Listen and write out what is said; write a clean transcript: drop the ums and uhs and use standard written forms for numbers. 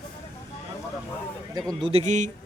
দেখুন দুদিকেই।